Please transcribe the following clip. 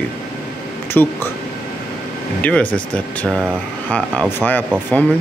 took devices that of higher performance.